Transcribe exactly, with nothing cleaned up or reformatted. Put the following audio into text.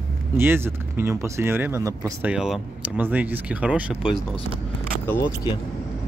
Ездит, как минимум, в последнее время она простояла. Тормозные диски хорошие по износу. Колодки.